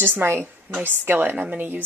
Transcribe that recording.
Just my skillet, and I'm going to use